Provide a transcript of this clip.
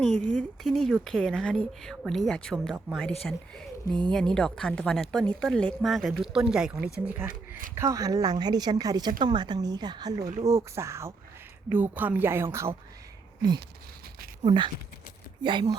นี่ที่นี่ UK นะคะนี่วันนี้อยากชมดอกไม้ดิฉัน นี่อันนี้ดอกทานตะวันนะต้นนี้ต้นเล็กมากแต่ดูต้นใหญ่ของดิฉันสิคะเข้าหันหลังให้ดิฉันค่ะดิฉันต้องมาทางนี้ค่ะฮัลโหลลูกสาว ดูความใหญ่ของเขา นี่ ดูนะ ใหญ่ม